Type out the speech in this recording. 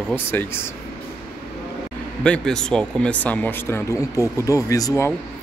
Vocês. Bem, pessoal, começar mostrando um pouco do visual.